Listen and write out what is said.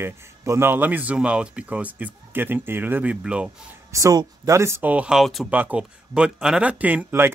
But now let me zoom out because it's getting a little bit blur. So that is all how to back up. But another thing, like